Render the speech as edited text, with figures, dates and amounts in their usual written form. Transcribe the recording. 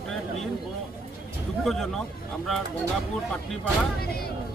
দিন বড় দুঃখজনক। আমরা গঙ্গাপুর পাটনিপাড়া।